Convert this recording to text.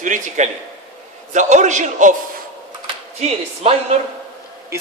Theoretically, the origin of teres minor.